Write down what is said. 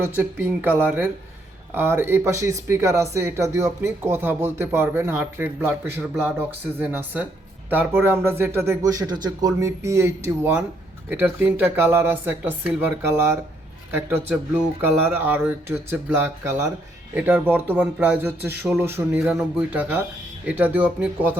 হচ্ছে পিঙ্ক কালারের। আর এই পাশে স্পিকার আছে, এটা দিয়েও আপনি কথা বলতে পারবেন। Heart rate, blood pressure, blood oxygen আছে। তারপরে আমরা যেটা দেখবো সেটা হচ্ছে কলমি P81। এটার তিনটা কালার আছে, একটা সিলভার কালার, একটা হচ্ছে ব্লু কালার, আরও একটি হচ্ছে ব্ল্যাক কালার। এটার বর্তমান প্রাইস হচ্ছে 1699 টাকা। এটা দিয়েও আপনি কথা